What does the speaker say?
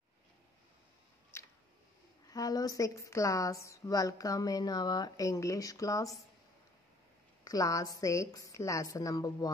Hello 6th class, welcome in our English class, class 6, lesson number 1.